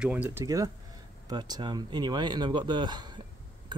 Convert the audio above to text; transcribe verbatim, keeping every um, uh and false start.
Joins it together. But um, anyway, and I've got the